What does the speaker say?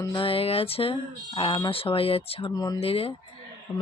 সন্ধ্যা হয়ে গেছে আর আমরা সবাই যাচ্ছি এখন মন্দিরে।